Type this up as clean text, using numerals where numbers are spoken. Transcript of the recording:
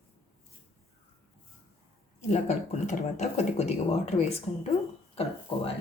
ఇలా కలుపుకున్న తర్వాత కొద్ది కొద్దిగా వాటర్ వేసుకుంటూ కలుపుకోవాలి.